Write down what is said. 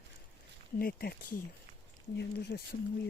Не такі. Я дуже сумую.